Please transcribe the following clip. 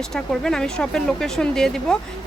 চেষ্টা করবেন। আমি শপের লোকেশন দিয়ে দিব।